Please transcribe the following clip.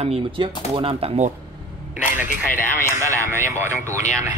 5.000 một chiếc, mua 5 tặng 1. Đây là cái khay đá mà em đã làm, em bỏ trong tủ nhà em này.